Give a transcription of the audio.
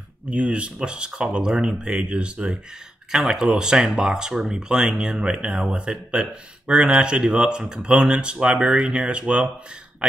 Use what's called the learning pages, the kind of like a little sandbox we're going to be playing in right now with it. But we're going to actually develop some components library in here as well. I